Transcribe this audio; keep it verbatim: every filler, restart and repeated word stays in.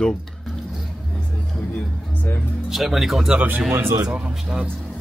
Dumm. Das ist echt cool hier. Sam. Schreibt mal in die Kommentare, ob ich die holen soll. Ist auch am Start.